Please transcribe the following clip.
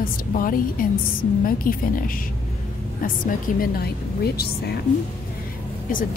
Body and smoky finish. A smoky midnight rich satin is a